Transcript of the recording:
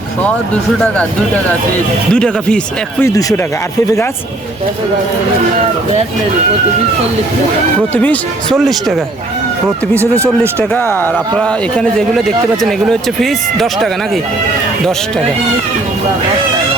200 টাকা, 2 টাকা পিস। 2 টাকা পিস, এক পিস 200 টাকা। আর পেঁপে গাছ? প্রতি পিস 40 টাকা। প্রতি পিস হচ্ছে 40 টাকা। আর আপনারা এখানে যেগুলো দেখতে পাচ্ছেন এগুলো হচ্ছে পিস 10 টাকা নাকি? 10 টাকা।